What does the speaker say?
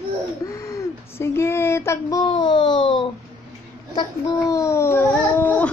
Sige, takbo. Takbo.